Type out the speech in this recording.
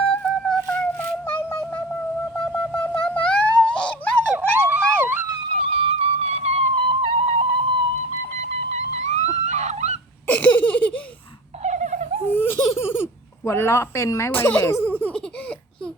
หัวเราะเป็นไหมไวเลส